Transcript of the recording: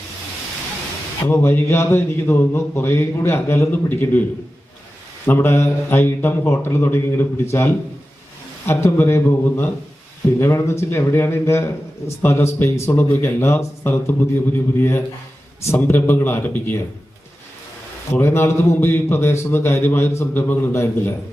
അപ്പോൾ വൈകാതെ എനിക്ക് തോന്നുന്നു കുറേയും കൂടി അകലന്ന് പിടിക്കേണ്ടി വരും. നമ്മുടെ ഐഡം ഹോട്ടൽ തുടങ്ങി ഇങ്ങനെ പിടിച്ചാൽ അറ്റം വരെ പോകുന്ന, പിന്നെ വേണമെന്ന് വെച്ചാൽ എവിടെയാണ് ഇതിന്റെ സ്ഥലം സ്പേസ് ഉള്ളത് നോക്കി എല്ലാ സ്ഥലത്തും പുതിയ പുതിയ പുതിയ സംരംഭങ്ങൾ ആരംഭിക്കുകയാണ്. കുറേ നാൾക്ക് മുമ്പ് ഈ പ്രദേശത്ത് കാര്യമായൊരു സംരംഭങ്ങൾ ഉണ്ടായിരുന്നില്ല.